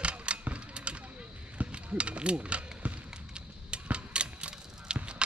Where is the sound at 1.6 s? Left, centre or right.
Right.